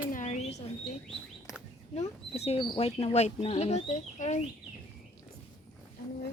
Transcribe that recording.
Canary or something. No? Kasi white na white na ano. Look at it. Parang, ano.